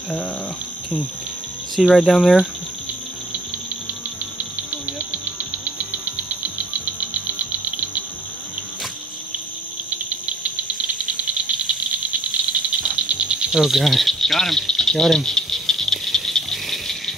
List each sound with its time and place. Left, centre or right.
1.8 s speech: centre
7.0 s music: right
9.8 s a sound: right
11.4 s rattle: right
13.5 s cricket: centre